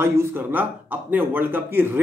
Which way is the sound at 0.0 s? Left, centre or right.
Right.